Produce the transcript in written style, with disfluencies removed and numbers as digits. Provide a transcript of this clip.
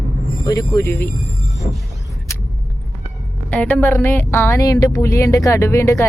ഒരു കുരുവി. ഏട്ടൻ പറഞ്ഞ് ആനയുണ്ട്, പുലിയുണ്ട്, കടുവയുണ്ട്,